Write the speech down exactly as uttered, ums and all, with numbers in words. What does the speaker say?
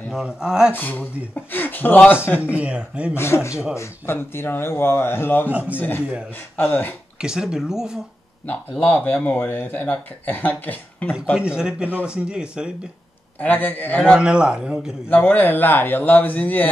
No, ah, ecco che vuol dire. Love's in the air. Io me lo mangio oggi. Quando tirano le uova, love is in the air. Allora, Che sarebbe l'uovo? No, love è amore, è una, è anche una E quindi sarebbe love in the air, che sarebbe? Era che L'amore nell'aria, non ho capito. L'amore nell'aria, love is in the air.